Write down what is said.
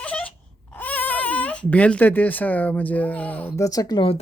भेलतं ते म्हणजे दचकलं होतं.